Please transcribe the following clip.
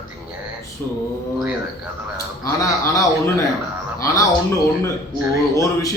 So ஆனால் ஒன்றுண்ணே, ஆனால் ஒன்று ஒரு விஷயம்.